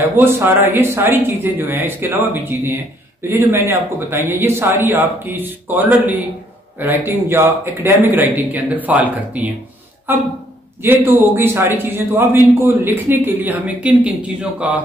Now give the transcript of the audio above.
वो सारा, ये सारी चीज़ें जो हैं, इसके अलावा भी चीज़ें हैं, तो ये जो मैंने आपको बताई हैं, ये सारी आपकी स्कॉलरली राइटिंग या एकेडमिक राइटिंग के अंदर फॉल करती हैं। अब ये तो हो गई सारी चीज़ें, तो अब इनको लिखने के लिए हमें किन किन चीज़ों का